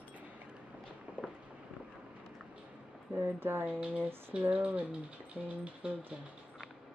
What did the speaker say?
They're dying a slow and painful death.